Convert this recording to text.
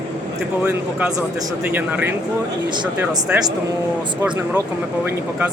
Ти повинен показувати, що ти є на ринку і що ти ростеш. Тому з кожним роком ми повинні показувати.